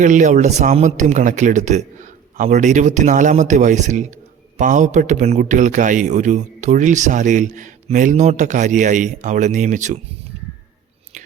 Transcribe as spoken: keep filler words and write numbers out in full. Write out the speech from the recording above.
അവളുടെ സാമർഥ്യം കണക്കിലെടുത്ത് അവളുടെ ഇരുപത്തിനാലാമത്തെ വയസ്സിൽ പാവപ്പെട്ട പെൺകുട്ടികൾക്കായി ഒരു തൊഴിൽശാലയിൽ മേൽനോട്ടക്കാരിയായി അവളെ നിയമിച്ചു.